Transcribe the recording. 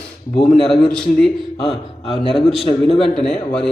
భూమి నెరవేర్చింది. ఆ నెరవేర్చిన వెను వెంటనే వారు.